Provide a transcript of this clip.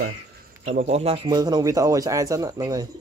ហើយបងប្អូនខ្លះមើលក្នុងវីដេអូឲ្យឆ្អែតសិនហ្នឹងហើយ។